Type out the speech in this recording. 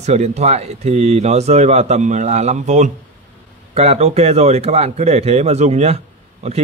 Sửa điện thoại thì nó rơi vào tầm là 5V. Cài đặt ok rồi thì các bạn cứ để thế mà dùng nhá. Còn khi